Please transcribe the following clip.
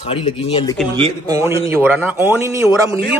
सारी लगी हुई है, लेकिन ये ऑन ही नहीं हो रहा ना, ऑन ही नहीं हो रहा मुनीर।